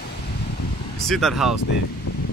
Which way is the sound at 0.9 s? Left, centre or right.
Centre.